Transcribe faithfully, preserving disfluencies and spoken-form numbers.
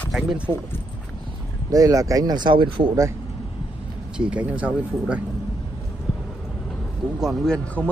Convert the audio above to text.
Cánh bên phụ. Đây là cánh đằng sau bên phụ đây. Chỉ cánh đằng sau bên phụ đây. Cũng còn nguyên, không mất.